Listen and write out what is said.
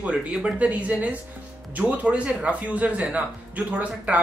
Quality है। But the reason is जो थोड़े से रफ यूजर्स है ना, जो थोड़ा सा